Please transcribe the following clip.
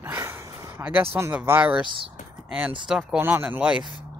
I guess on the virus and stuff going on in life.